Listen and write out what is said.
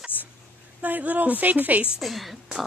My little fake face thing.